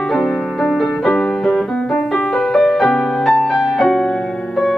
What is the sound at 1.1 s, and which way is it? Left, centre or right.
Music, left.